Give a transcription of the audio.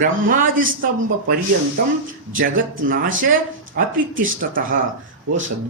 బ్రహ్మాదిస్తంభ పర్యంతం జగత్ నాశే అపి తిష్టతః. ఓ.